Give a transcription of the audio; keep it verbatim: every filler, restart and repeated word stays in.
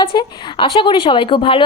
আছে। আশা করি সবাই খুব ভালো।